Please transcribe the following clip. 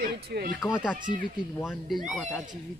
You can't achieve it in one day, you can't achieve it.